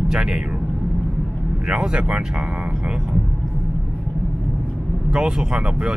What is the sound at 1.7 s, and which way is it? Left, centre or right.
Speech, centre.